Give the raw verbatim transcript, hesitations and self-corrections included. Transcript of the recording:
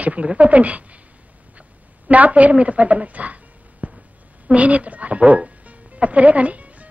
వద్దండి, నా పేరు మీద పడ్డ మచ్చ నేనే తుడవాలి. అబ్బో. అది సరే కానీ.